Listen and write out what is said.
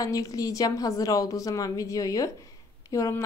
Yükleyeceğim hazır olduğu zaman videoyu. Yorumlar.